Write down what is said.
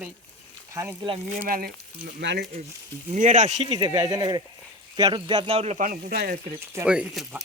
খানিকগুলা মেয়ে মানে মানে মেয়েরা শিখেছে পেয়খানা করে পেটত বেদনা উঠলে পান গোটায় পেটের ভিতরে।